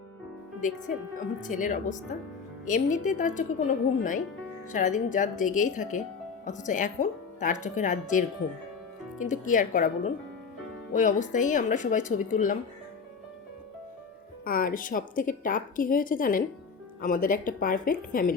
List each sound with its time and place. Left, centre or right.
0.6 s a woman's voice: left
9.2 s a woman's voice: left
14.4 s a woman's voice: left